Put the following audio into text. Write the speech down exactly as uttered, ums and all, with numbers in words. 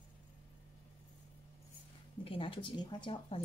你可以拿出几粒花椒放进。